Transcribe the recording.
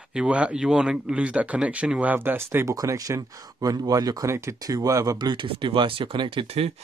You won't lose that connection. You will have that stable connection while you're connected to whatever Bluetooth device you're connected to.